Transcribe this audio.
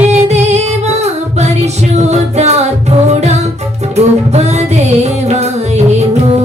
దేవా పరిశుద్ధాత్ముడా, గొప్ప దేవా.